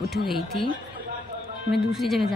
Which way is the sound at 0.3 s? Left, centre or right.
Centre.